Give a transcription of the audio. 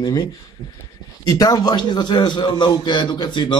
I tam właśnie zacząłem swoją naukę edukacyjną.